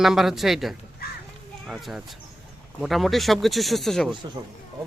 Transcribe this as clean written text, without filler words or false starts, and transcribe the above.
Number হচ্ছে এইটা। আচ্ছা আচ্ছা, মোটামুটি সব কিছু সুস্থ সবল। সুস্থ সবল।